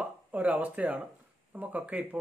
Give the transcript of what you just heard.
ഒരവസ്ഥയാണ് നമുക്കൊക്കെ ഇപ്പോൾ.